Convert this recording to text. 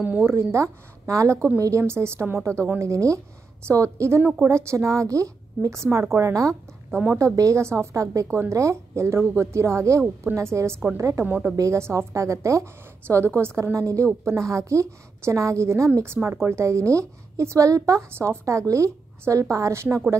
3ರಿಂದ 4 medium size tomato ತೊಗೊಂಡಿದ್ದೀನಿ. So ಇದನ್ನು ಕೂಡ ಚೆನ್ನಾಗಿ ಮಿಕ್ಸ್ ಮಾಡ್ಕೊಳ್ಳೋಣ. ಟೊಮೊಟೊ ಬೇಗ ಸಾಫ್ಟ್ ಆಗಬೇಕು ಅಂದರೆ ಎಲ್ರಿಗೂ ಗೊತ್ತಿರೋ ಹಾಗೆ ಉಪ್ಪನ್ನು ಸೇರಿಸ್ಕೊಂಡ್ರೆ ಟೊಮೊಟೊ ಬೇಗ ಸಾಫ್ಟ್ ಆಗುತ್ತೆ. ಸೊ ಅದಕ್ಕೋಸ್ಕರ ನಾನಿಲ್ಲಿ ಉಪ್ಪನ್ನು ಹಾಕಿ ಚೆನ್ನಾಗಿ ಇದನ್ನು ಮಿಕ್ಸ್ ಮಾಡ್ಕೊಳ್ತಾ ಇದ್ದೀನಿ. ಇದು ಸ್ವಲ್ಪ ಸಾಫ್ಟ್ ಆಗಲಿ, ಸ್ವಲ್ಪ ಅರಶಿನ ಕೂಡ.